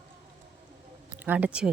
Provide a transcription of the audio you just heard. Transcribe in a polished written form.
അടച്ച്.